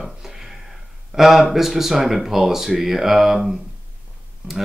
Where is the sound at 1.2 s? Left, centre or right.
Centre.